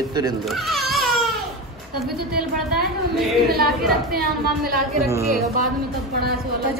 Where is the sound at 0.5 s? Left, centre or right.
Centre.